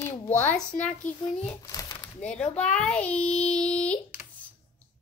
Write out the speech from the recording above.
One snack ingredient, little bite.